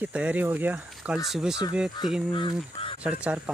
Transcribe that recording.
की तैयारी हो गया। कल सुबह सुबह 3, 4:30।